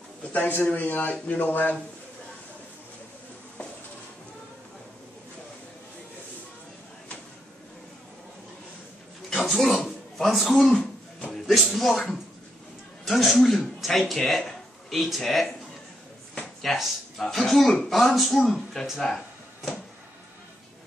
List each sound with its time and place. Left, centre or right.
0.2 s a man's voice: left
1.1 s a sound: left
1.4 s a man's voice: left
9.3 s a sound: centre
10.3 s speech: centre
16.6 s speech: centre